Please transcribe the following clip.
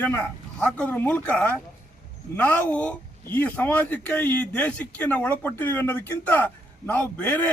ಜನ ಹಾಕೋದ್ರ ಮೂಲಕ ನಾವು ಈ ಸಮಾಜಕ್ಕೆ, ಈ ದೇಶಕ್ಕೆ ನಾವು ಒಳಪಟ್ಟಿದ್ದೀವಿ ಅನ್ನೋದಕ್ಕಿಂತ ನಾವು ಬೇರೆ.